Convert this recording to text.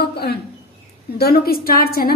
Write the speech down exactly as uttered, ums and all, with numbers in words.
दोनों की स्टार्च है ना।